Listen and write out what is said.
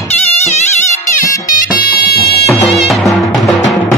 (no speech)